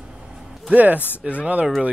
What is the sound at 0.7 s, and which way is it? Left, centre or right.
Speech, right.